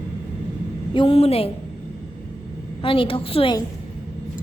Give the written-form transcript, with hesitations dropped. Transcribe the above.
용문행. 아니, 덕수행.